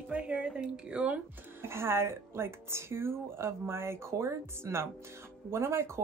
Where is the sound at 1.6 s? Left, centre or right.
Right.